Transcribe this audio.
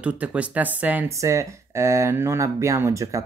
Tutte queste assenze, non abbiamo giocato.